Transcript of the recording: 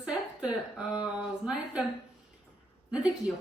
Рецепти, знаєте, не такі, як